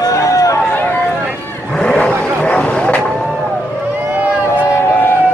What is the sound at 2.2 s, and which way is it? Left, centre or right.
Vehicle, centre.